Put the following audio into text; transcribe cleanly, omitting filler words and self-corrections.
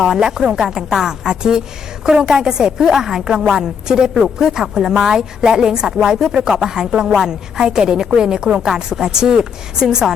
อนและโครงการต่างๆ อาทิ โครงการเกษตรเพื่ออาหารกลางวัน ที่ได้ปลูกพืชผักผลไม้ และเลี้ยงสัตว์ไว้เพื่อประกอบอาหารกลางวัน ให้แก่เด็กนักเรียนในโครงการฝึกอาชีพ ซึ่งสอน